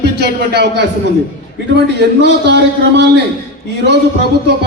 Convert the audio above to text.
కల్పించేటువంటి అవకాశం ఉంది. ఇటువంటి ఎన్నో కార్యక్రమాల్ని ఈరోజు ప్రభుత్వ.